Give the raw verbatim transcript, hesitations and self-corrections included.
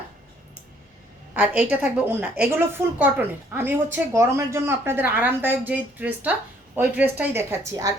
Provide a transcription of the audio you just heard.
আর এইটা থাকবে ওড়না। এগুলো ফুল কটনের। আমি হচ্ছে গরমের জন্য আপনাদের আরামদায়ক যেই ড্রেসটা, ওই ড্রেসটাই দেখাচ্ছি। আর।